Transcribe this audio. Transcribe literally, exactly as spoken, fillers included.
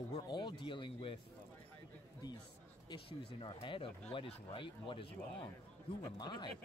We're all dealing with these issues in our head of what is right and what is wrong. Who am I?